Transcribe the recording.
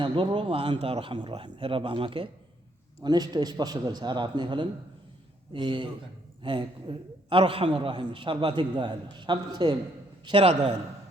দুররু ওয়া আনতা আরহামুর রাহিম। হে রব, আমাকে অনিষ্ট স্পর্শ করেছে আর আপনি হলেন হ্যাঁ আরহামুর রাহিম, সর্বাধিক দয়ালু, সবচেয়ে সেরা দয়ালু।